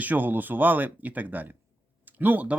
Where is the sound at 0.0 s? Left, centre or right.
Right.